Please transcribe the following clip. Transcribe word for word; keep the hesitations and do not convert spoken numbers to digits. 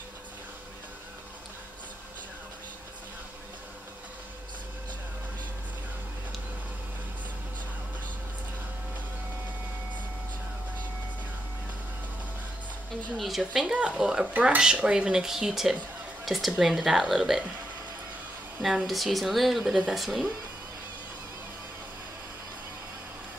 And you can use your finger or a brush or even a Q-tip just to blend it out a little bit. Now I'm just using a little bit of Vaseline.